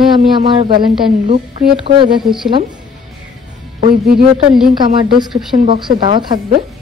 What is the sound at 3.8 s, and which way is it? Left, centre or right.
Speech, right.